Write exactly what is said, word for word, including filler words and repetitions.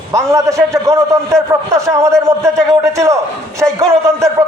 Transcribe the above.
বাংলাদেশের যে গণতন্ত্রের প্রত্যাশা আমাদের মধ্যে জেগে উঠেছিল, সেই গণতন্ত্রের।